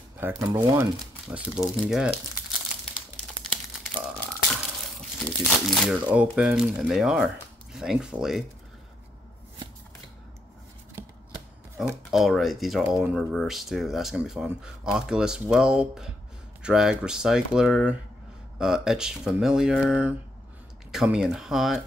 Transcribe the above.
Pack number one. Let's see what we can get. Let's see if these are easier to open, and they are, thankfully. Oh, all right, these are all in reverse too. That's gonna be fun. Oculus Whelp, Drag Recycler, Etched Familiar, Coming in Hot.